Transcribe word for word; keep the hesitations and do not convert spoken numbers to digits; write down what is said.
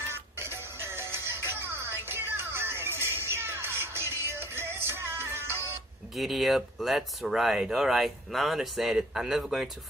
Giddy up, let's ride. Alright, now I understand it. I'm never going to.